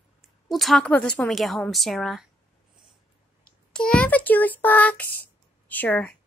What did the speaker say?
We'll talk about this when we get home, Sarah. Can I have a juice box? Sure.